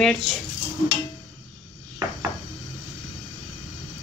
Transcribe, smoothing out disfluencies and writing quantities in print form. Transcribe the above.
मिर्च।